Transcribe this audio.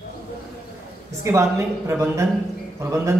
इसके बाद में प्रबंधन।